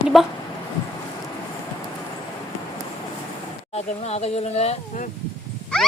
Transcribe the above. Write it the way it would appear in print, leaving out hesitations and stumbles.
இங்க வா. ஆக்கணும்னா ஆக்க சொல்லுங்க.